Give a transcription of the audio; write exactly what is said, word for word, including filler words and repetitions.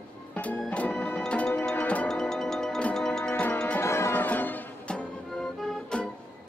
(no speech)